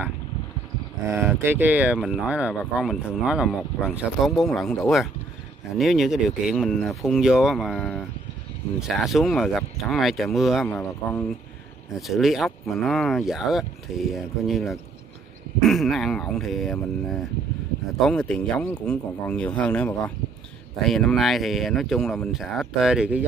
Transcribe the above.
Cái mình nói là bà con mình thường nói là một lần xả tốn 4 lần không đủ ha. Nếu như cái điều kiện mình phun vô mà mình xả xuống mà gặp chẳng may trời mưa mà bà con xử lý ốc mà nó dở thì coi như là nó ăn mộng thì mình tốn cái tiền giống cũng còn nhiều hơn nữa bà con. Tại vì năm nay thì nói chung là mình xả tê thì cái.